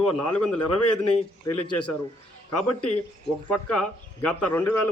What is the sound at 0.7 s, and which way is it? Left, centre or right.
Speech, left.